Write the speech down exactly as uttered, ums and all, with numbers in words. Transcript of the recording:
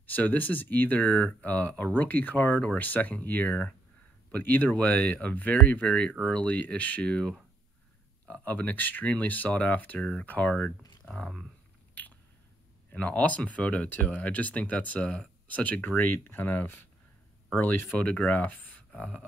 So this is either uh, a rookie card or a second year, but either way, a very, very early issue of an extremely sought after card. Um, and an awesome photo too. I just think that's a such a great kind of early photograph uh,